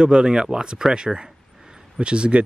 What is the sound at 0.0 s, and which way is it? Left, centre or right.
Speech, right.